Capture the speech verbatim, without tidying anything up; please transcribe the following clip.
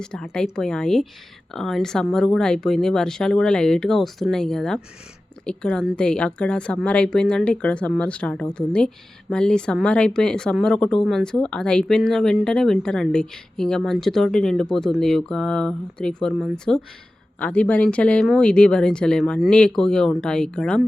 Start అయిపోయాయి. And summer కూడా అయిపోయింది. వర్షాలు కూడా లైట్గా వస్తున్నాయి కదా ఇక్కడ. అంతే, అక్కడ సమ్మర్ అయిపోయిందంటే ఇక్కడ సమ్మర్ స్టార్ట్ అవుతుంది. మళ్ళీ సమ్మర్ అయిపోయి సమ్మర్ ఒక టూ మంత్స్, అది అయిపోయిన వెంటనే వింటర్ అండి. ఇంకా మంచుతోటి నిండిపోతుంది ఒక three four months. అది భరించలేము, ఇది భరించలేము, అన్నీ ఎక్కువగా ఉంటాయి ఇక్కడ.